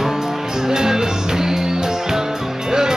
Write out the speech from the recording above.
It's never seen the sun.